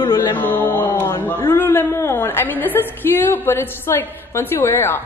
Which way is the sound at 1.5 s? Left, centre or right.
Left.